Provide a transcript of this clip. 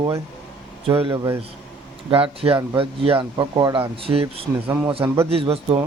હોય. જોઈ લો ભાઈ, ગાંઠિયા ને ભજીયા ને પકોડા ને ચિપ્સ ને સમોસા ને બધી જ વસ્તુઓ.